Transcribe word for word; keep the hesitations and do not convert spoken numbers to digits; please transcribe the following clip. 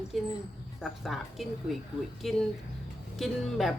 กินสับๆกินกุยกุยๆกิน กินแบบ